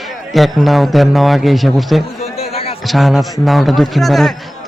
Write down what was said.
এক নাও দেড় নাও আগে এসে পড়ছে। শাহনাজ নাওটা দক্ষিণ পাড়ের।